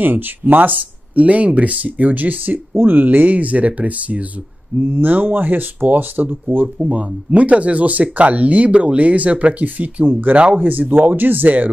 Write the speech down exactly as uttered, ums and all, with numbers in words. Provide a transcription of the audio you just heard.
Mas lembre-se, eu disse o laser é preciso, não a resposta do corpo humano. Muitas vezes você calibra o laser para que fique um grau residual de zero.